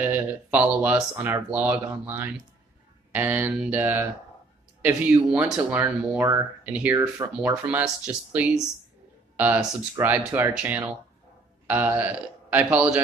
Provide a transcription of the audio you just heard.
Follow us on our vlog online. And if you want to learn more and hear more from us, just please subscribe to our channel. I apologize.